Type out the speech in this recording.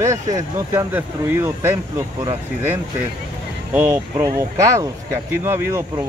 Veces no se han destruido templos por accidentes o provocados, que aquí no ha habido.